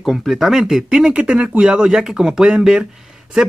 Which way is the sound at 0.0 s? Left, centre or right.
Centre.